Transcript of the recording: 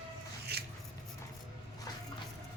(no speech)